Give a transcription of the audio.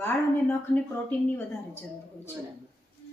વાળ અને નખને પ્રોટીનની વધારે જરૂર હોય છે.